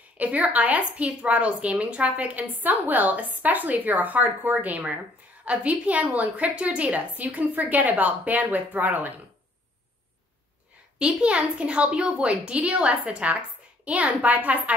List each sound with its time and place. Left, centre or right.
0.2 s a woman's voice: right
11.0 s a woman's voice: right